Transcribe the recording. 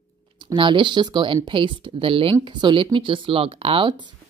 Now let's just go and paste the link. So let me just log out.